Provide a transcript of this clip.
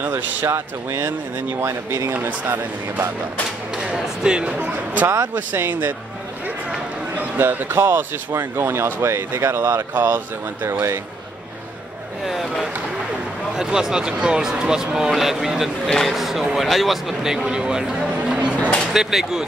Another shot to win, and then you wind up beating them. It's not anything about luck. Yeah, still. Todd was saying that the calls just weren't going y'all's way. They got a lot of calls that went their way. Yeah, but it was not the calls. It was more that we didn't play so well. I was not playing really well. They play good.